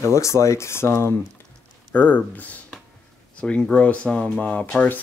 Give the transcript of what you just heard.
It looks like some herbs. So we can grow some parsley.